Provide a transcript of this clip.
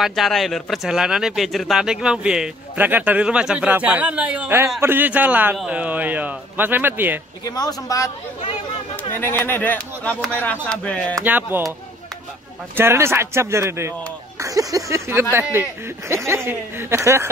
Wawancara ya, Lur, perjalanannya piye, ceritanya iki mang piye? Berangkat dari rumah jam berapa? Jalan lah, iya, Menuju jalan. Oh iya. Mas Memet piye? Iki mau sempat ngene-ngene, Dek, lampu merah sampe. Nyapo? Jarene sak jam jarene. Ngenteni.